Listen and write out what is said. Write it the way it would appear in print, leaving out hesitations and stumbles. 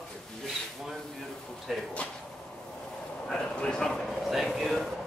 And this is one beautiful table. That is really something. Thank you.